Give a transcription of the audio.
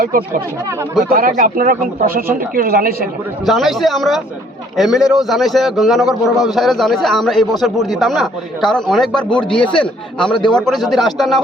Boycott করছে। তার আগে আপনারা কোন প্রশাসনকে কেউ জানাইছেন? জানাইছে, আমরা এমএলএরও জানাইছে, গঙ্গানগর বড় বাবু সাহেব জানাইছে, আমরা এই বছর ভোট দিতাম না, কারণ অনেকবার ভোট দিয়েছেন, আমরা দেওয়ার পরে যদি রাস্তা না।